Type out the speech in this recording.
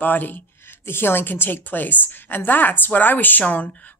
body. The healing can take place. And that's what I was shown